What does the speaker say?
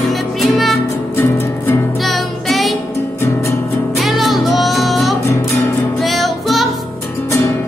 Minha prima também é Lolô, meu vô.